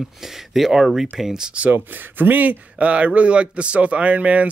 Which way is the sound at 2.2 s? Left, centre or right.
Right.